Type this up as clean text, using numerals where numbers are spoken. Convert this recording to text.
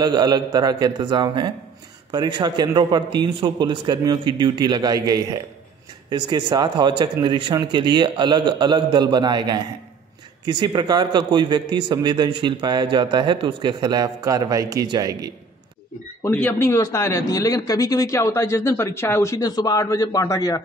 अलग अलग तरह के इंतजाम हैं। परीक्षा केंद्रों पर 300 पुलिसकर्मियों की ड्यूटी लगाई गई है। इसके साथ औचक निरीक्षण के लिए अलग अलग दल बनाए गए हैं। किसी प्रकार का कोई व्यक्ति संवेदनशील पाया जाता है तो उसके खिलाफ कार्रवाई की जाएगी। उनकी अपनी व्यवस्थाएं रहती हैं, लेकिन कभी कभी क्या होता है, जिस दिन परीक्षा है उसी दिन सुबह 8 बजे बांटा गया।